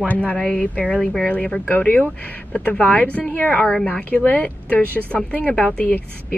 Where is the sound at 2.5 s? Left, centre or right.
Centre.